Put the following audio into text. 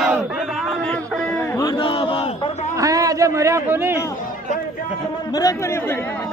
मुर्दाबाद। अजय मरिया कोनी। मरिया कोनी।